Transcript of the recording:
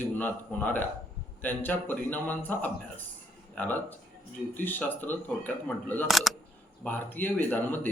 जीवनात होणाऱ्या त्यांच्या परिणामांचा अभ्यास, यालाच ज्योतिषशास्त्र थोडक्यात म्हटलं जातं. भारतीय वेदांमध्ये.